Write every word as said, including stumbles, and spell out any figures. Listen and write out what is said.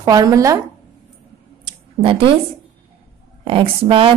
Formula, that is x bar.